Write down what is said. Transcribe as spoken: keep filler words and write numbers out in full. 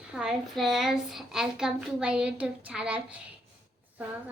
Hi friends, welcome to my YouTube channel.